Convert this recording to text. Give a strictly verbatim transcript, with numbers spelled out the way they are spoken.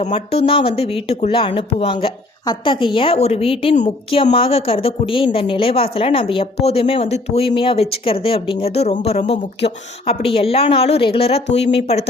மட்டும்தான் வந்து வீட்டுக்குள்ளே அனுப்புவாங்க. அத்தகைய ஒரு வீட்டின் முக்கியமாக கருதக்கூடிய இந்த நிலைவாசலை நம்ம எப்போதுமே வந்து தூய்மையாக வச்சுக்கிறது அப்படிங்கிறது ரொம்ப ரொம்ப முக்கியம். அப்படி எல்லா நாளும் ரெகுலராக தூய்மைப்படுத்த.